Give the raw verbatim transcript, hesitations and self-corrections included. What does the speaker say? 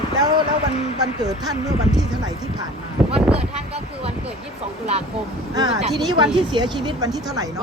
แล้วแล้ววันวันเกิดท่านเมื่อวันที่เท่าไหร่ที่ผ่านมา วันเกิดท่านก็คือวันเกิด ยี่สิบสอง ตุลาคม อ่าทีนี้วันที่เสียชีวิตวันที่เท่าไหร่เนาะ